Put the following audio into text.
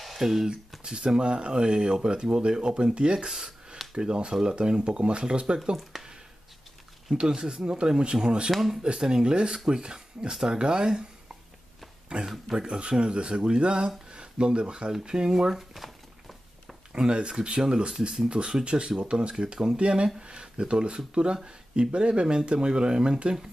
El sistema operativo de OpenTX, que ahorita vamos a hablar también un poco más al respecto. Entonces no trae mucha información, está en inglés, Quick Start Guide, precauciones de seguridad, dónde bajar el firmware, una descripción de los distintos switches y botones que contiene, de toda la estructura, y brevemente, muy brevemente,